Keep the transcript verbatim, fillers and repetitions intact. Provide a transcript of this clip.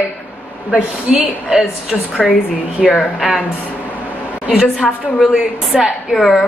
The heat is just crazy here, and you just have to really set your